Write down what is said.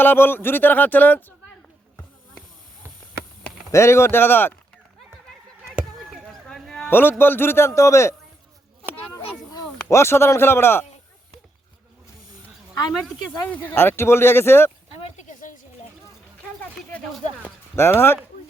Colour বল জুড়িতে রাখার challenge. Very good, দেখা যাক। হলুদ বল ঝুড়িতে আনতে হবে। অসাধারণ খেলা বড়া। আরেকটি বল দিয়ে গেছে, দেখা যাক।